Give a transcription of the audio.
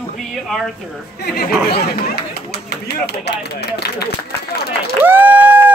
Bea Arthur. Which is beautiful, by the way.